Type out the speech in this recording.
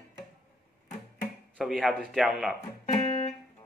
So we have this down up.